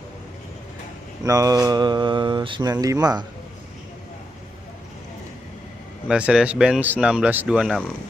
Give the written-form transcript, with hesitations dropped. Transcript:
095 Mercedes-Benz 1626.